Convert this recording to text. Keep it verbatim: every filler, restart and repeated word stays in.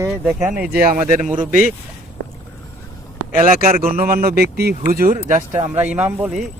দেখেন, এই যে আমাদের মুরব্বী, এলাকার গণ্যমান্য ব্যক্তি, হুজুর, জাস্ট আমরা ইমাম বলি।